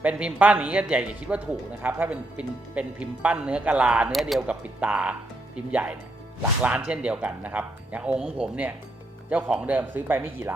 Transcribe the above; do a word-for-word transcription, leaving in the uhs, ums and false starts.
เป็นพิมพ์ปั้นอย่างนี้ก็อย่าอย่าคิดว่าถูกนะครับ ถ้าเป็นเป็นเป็นพิมพ์ปั้นเนื้อกะลาเนื้อเดียวกับปิดตาพิมพ์ใหญ่เนี่ยหลักล้านเช่นเดียวกันนะครับ อย่างองค์ของผมเนี่ย เจ้าของเดิมซื้อไปไม่กี่ล้าน